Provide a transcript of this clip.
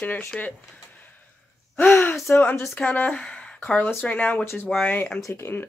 Or shit. So I'm just kind of carless right now, which is why I'm taking